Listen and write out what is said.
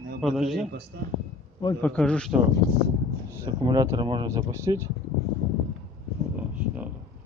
Подожди. Вот покажу, что с аккумулятора можно запустить. Вот сюда.